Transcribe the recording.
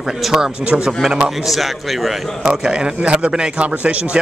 Different terms in terms of minimums. Exactly right. Okay, and have there been any conversations yet?